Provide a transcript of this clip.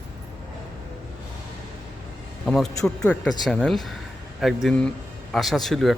আমার ছোট্ট একটা চ্যানেল, একদিন আশা ছিল।